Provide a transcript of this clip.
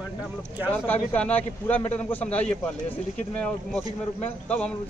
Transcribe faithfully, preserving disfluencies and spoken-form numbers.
Sir का भी कहना है कि पूरा मैटर हमको समझाइए पहले, ऐसे लिखित में और मौखिक में रूप में, तब हम।